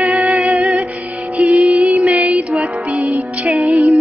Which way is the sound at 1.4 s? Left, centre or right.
Right.